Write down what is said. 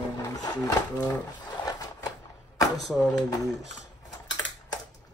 Street Vibes. That's all that is.